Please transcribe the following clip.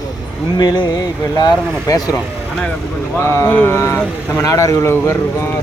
உண்மையிலே இப்போ எல்லாரும் நம்ம பேசுகிறோம். நம்ம நாடார் இவ்வளோ பேர் இருக்கோம்.